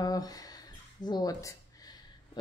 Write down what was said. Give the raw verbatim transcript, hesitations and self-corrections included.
Вот.